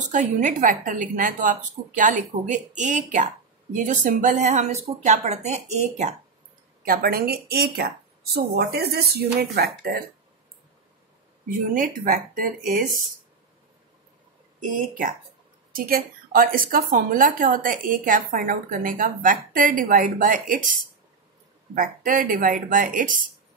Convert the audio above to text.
उसका unit vector लिखना है तो आप उसको क्या लिखोगे? A cap. ये जो सिंबल है हम इसको क्या पढ़ते हैं? A cap. क्या पढ़ेंगे? A cap. So what is this unit vector? Unit vector is a cap, ठीक है। और इसका फॉर्मूला क्या होता है ए cap find out करने का? Vector divide by its.